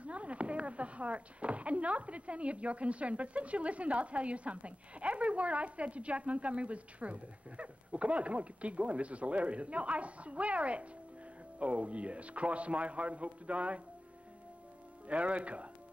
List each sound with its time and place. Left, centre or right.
0.0 s speech: right
15.0 s speech: right